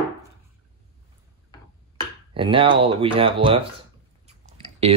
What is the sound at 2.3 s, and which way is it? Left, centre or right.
Speech, centre.